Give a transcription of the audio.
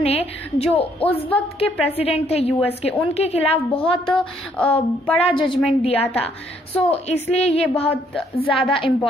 ने जो उस वक्त के प्रेसिडेंट थे यूएस के, उनके खिलाफ बहुत बड़ा जजमेंट दिया था। सो इसलिए ये बहुत ज़्यादा इम्पोर्टेंट।